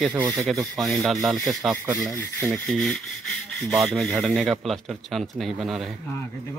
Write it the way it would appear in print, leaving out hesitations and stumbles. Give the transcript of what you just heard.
से हो सके तो पानी डाल डाल के साफ़ कर लें, जिससे कि बाद में झड़ने का प्लास्टर चांस नहीं बना रहे।